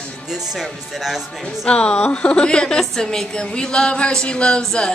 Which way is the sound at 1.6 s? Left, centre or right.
Left.